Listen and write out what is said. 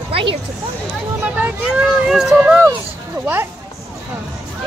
Right here. On my back. It was too loose. What?